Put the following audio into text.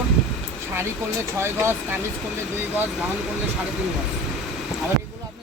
শাড়ি করলে 6 গজ, কামিজ করলে 2 গজ, গাউন করলে 3.5 গজ। আবার এগুলো আপনি।